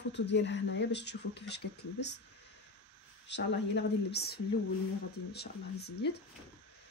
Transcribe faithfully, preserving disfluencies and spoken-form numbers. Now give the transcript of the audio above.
فوتو ديالها هنايا باش تشوفوا كيفاش كتلبس. ان شاء الله هي اللي غادي نلبس في الأول، ملي غادي ان شاء الله نزيد.